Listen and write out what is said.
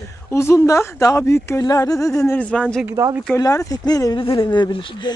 Uzun da daha büyük göllerde de deneriz bence. Daha büyük göllerde tekneyle bile denenebilir.